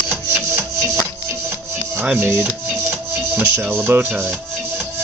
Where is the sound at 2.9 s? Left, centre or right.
Right.